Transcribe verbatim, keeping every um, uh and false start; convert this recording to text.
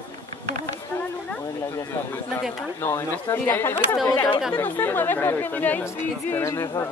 ¿Ya la viste la luna? ¿O en la de hasta arriba? ¿La de acá? No, en esta, en Mira, acá no se esta otra acá. Este no se mueve, Jorge, mira, ahí sí. Se ven esas.